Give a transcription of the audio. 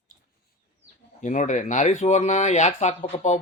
ಈಗ ನೋಡ್ರಿ, ನಾರಿ ಸುವರ್ಣ ಯಾಕೆ ಸಾಕ್ಬೇಕಪ್ಪ?